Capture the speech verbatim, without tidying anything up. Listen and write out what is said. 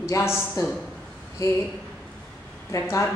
जास्त हे प्रकार.